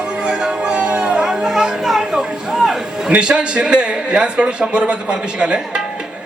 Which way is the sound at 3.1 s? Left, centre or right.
Right.